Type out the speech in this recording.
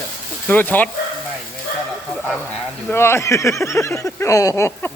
คือช็อต ไม่ใช่หรอกเขาตามหากันอยู่ โอ้โห